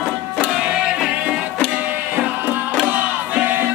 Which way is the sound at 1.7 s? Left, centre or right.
Right.